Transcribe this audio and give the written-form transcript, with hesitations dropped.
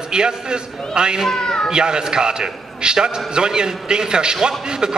Erstes eine Jahreskarte. Statt sollen ihren Ding verschrotten, bekommen.